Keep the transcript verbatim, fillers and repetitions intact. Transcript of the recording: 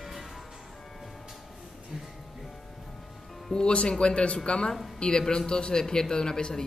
Hugo se encuentra en su cama y de pronto se despierta de una pesadilla.